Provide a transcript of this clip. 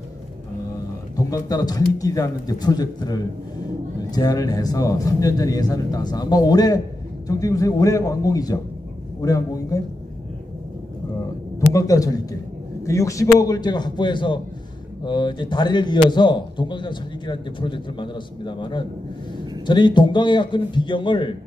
동강 따라 천리길이라는 이제 프로젝트를 제안을 해서 3년 전에 예산을 따서 아마 올해 정태규 선생님 올해 완공이죠. 올해 완공인가요? 동강 따라 천리길. 그 60억을 제가 확보해서 이제 다리를 이어서 동강 따라 천리길이라는 이제 프로젝트를 만들었습니다만은 저는 이 동강에 갖고 있는 비경을.